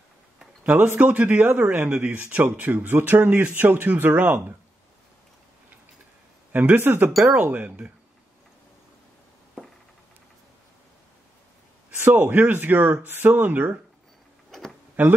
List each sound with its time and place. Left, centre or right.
0.7 s speech: right
6.5 s speech: right
12.0 s speech: right
13.1 s speech: right